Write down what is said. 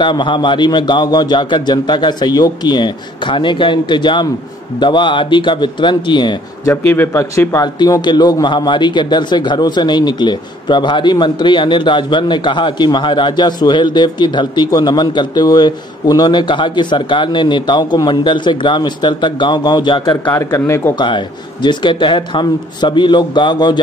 महामारी में गांव-गांव जाकर जनता का सहयोग किए हैं, खाने का इंतजाम, दवा आदि का वितरण किए हैं, जबकि विपक्षी पार्टियों के लोग महामारी के डर से घरों से नहीं निकले। प्रभारी मंत्री अनिल राजभर ने कहा कि महाराजा सुहेलदेव की धरती को नमन करते हुए उन्होंने कहा कि सरकार ने नेताओं को मंडल से ग्राम स्तर तक गांव-गांव जाकर कार्य करने को कहा है, जिसके तहत हम सभी लोग गांव-गांव।